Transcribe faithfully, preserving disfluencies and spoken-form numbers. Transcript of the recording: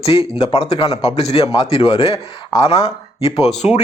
இந்த படத்துக்கான பப்ளிசிட்டியாக மாற்றிடுவார். ஆனால் இப்போ சூர்யா.